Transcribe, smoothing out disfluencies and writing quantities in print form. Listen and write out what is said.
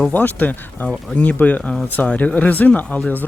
Зауважте, ніби ця резина, але